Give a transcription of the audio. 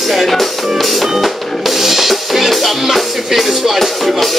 Said, we left that massive Venus flytrap in my.